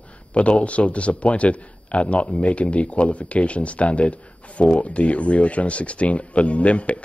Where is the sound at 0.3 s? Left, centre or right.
Left.